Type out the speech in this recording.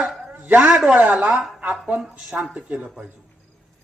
या डोळ्याला आपण शांत केलं पाहिजे.